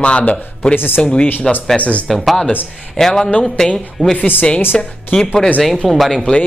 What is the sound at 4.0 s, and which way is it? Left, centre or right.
Speech, right.